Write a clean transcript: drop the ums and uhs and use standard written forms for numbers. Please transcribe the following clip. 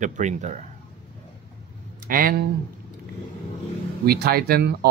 The printer. And we tighten